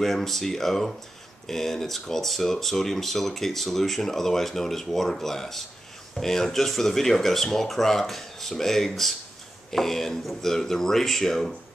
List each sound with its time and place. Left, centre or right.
0.0 s speech: centre